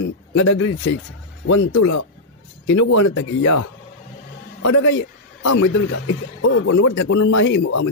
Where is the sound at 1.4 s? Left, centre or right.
Left.